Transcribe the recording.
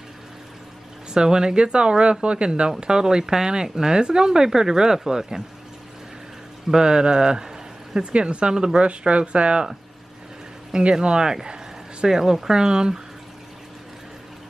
So when it gets all rough looking, don't totally panic. Now it's going to be pretty rough looking. But it's getting some of the brush strokes out and getting like, see that little crumb?